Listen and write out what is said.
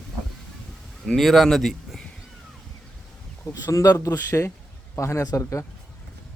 नीरा नदी, खूप सुंदर दृश्य आहे पाहण्यासारखं.